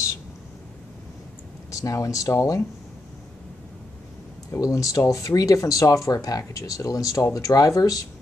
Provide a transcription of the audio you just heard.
It's now installing. It will install three different software packages. It'll install the drivers,